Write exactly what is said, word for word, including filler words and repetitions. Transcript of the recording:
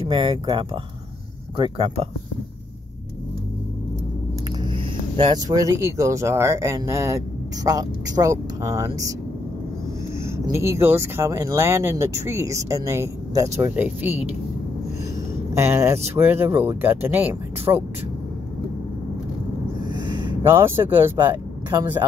Married Grandpa, great grandpa. That's where the Eagles are, and the trout, trout ponds. And the Eagles come and land in the trees, and they that's where they feed. And that's where the road got the name, Trout. It also goes by, comes out.